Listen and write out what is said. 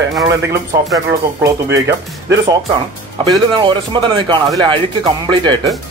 അങ്ങനെയുള്ള എന്തെങ്കിലും സോഫ്റ്റ് ആയിട്ടുള്ള ക്ലോത്ത് ഉപയോഗിക്കാം. ഇതൊരു സോക്സ് ആണ്. അപ്പോൾ ഇതിൽ നിങ്ങൾ ഉരസുമ്പോൾ തന്നെ നിങ്ങൾക്ക് കാണാം അതിലെ അഴുക്ക് കംപ്ലീറ്റ് ആയിട്ട്.